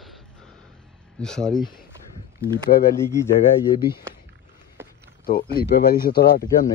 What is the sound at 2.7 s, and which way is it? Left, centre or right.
Speech, left.